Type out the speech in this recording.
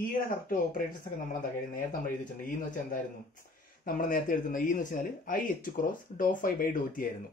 ഇയുടെ correct operators ഒക്കെ നമ്മൾ എന്താ കാര്യം നേരത്തെ നമ്മൾ എഴുതിയിട്ടുണ്ട്. ഇ എന്ന് വെച്ചാൽ എന്തായിരുന്നു നമ്മൾ നേരത്തെ എഴുതുന്നത്? ഇ എന്ന് വെച്ചാൽ I h cross dou phi by dou t ആയിരുന്നു.